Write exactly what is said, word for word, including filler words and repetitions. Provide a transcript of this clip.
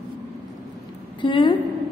Que.